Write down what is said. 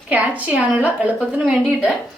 Catch ചെയ്യാനുള്ള എളുപ്പത്തിന് വേണ്ടിയിട്ട്.